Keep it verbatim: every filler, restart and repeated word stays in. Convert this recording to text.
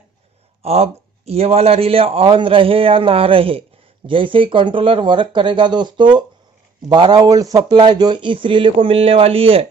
अब ये वाला रिले ऑन रहे या ना रहे, जैसे ही कंट्रोलर वर्क करेगा दोस्तों, बारह वोल्ट सप्लाई जो इस रिले को मिलने वाली है।